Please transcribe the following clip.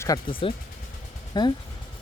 কাটতেছে। হ্যাঁ।